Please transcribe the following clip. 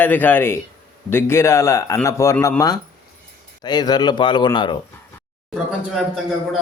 అధికారి దుగ్గిరాల అన్నపూర్ణమ్మ తదితరులు పాల్గొన్నారు. ప్రపంచవ్యాప్తంగా కూడా.